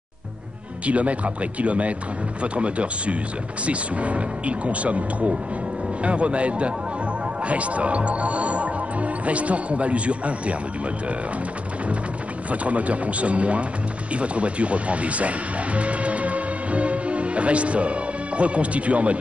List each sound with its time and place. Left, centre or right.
0.8 s speech: right
12.4 s speech: right